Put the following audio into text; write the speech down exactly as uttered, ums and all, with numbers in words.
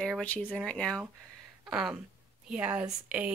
Which he's in right now. Um, he has a